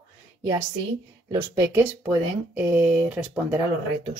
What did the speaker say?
y así los peques pueden responder a los retos.